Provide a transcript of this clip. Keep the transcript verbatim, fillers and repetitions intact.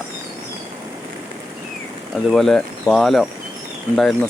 അതുപോലെ പാലം ഉണ്ടായിരുന്ന.